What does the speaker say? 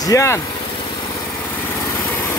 Jiyan.